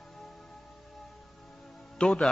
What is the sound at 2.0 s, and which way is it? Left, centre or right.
Speech, left.